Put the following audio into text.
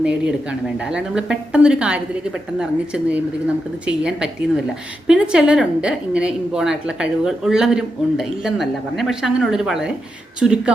നേടിയെടുക്കുകയാണ് വേണ്ടത്. അല്ലാണ്ട് നമ്മൾ പെട്ടെന്നൊരു കാര്യത്തിലേക്ക് പെട്ടെന്ന് ഇറങ്ങിച്ചെന്ന് കഴിയുമ്പോഴത്തേക്കും നമുക്കത് ചെയ്യാൻ പറ്റിയെന്ന് വരില്ല. പിന്നെ ചിലരുണ്ട് ഇങ്ങനെ ഇൻബോൺ ആയിട്ടുള്ള കഴിവുകൾ ഉള്ളവരും ഉണ്ട്, ഇല്ലെന്നല്ല പറഞ്ഞത്. പക്ഷെ അങ്ങനെയുള്ളവർ വളരെ ചുരുക്കം.